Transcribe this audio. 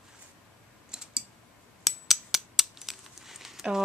Oh.